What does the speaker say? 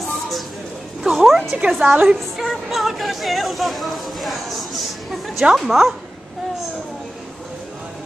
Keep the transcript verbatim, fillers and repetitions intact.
Comhghairdeachas, Alex! Job maith.